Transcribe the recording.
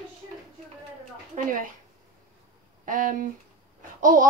Anyway. Oh,